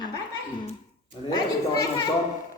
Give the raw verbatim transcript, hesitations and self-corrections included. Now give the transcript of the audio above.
ไปไป มาเลยจอมจอม.